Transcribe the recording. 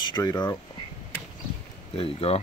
Straight out. There you go.